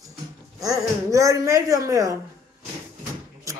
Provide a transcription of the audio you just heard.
You already made your meal.